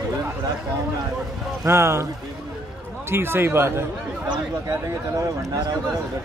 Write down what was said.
हाँ ठीक, सही बात है। कह देंगे चलो भंडारा उधर।